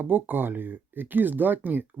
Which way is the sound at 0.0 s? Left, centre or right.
Right.